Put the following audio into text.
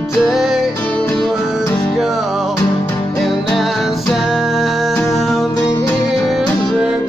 Day was gone, and I saw the.